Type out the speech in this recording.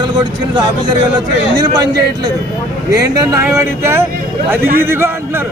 కొట్టించుకుని ఆఫీసర్కి వెళ్ళొచ్చు, ఇంజిన్ పని చేయట్లేదు. ఏంటని న్యాయం అడిగితే అది ఇదిగో అంటున్నారు.